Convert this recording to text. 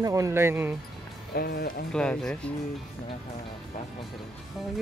Na online Ang classes? School, nakakapasok sila. Oh.